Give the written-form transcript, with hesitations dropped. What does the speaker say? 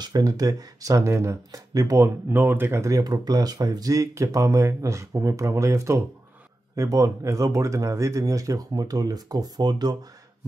Φαίνεται σαν ένα. Λοιπόν, Note 13 Pro Plus 5G και πάμε να σας πούμε πράγματα γι' αυτό. Λοιπόν, εδώ μπορείτε να δείτε, μιας και έχουμε το λευκό φόντο.